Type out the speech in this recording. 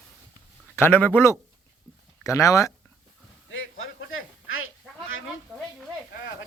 การเดินไปปุ๊บลูกกันนะวะ นี่ขอไปคนดิไอ้ไอ้มึง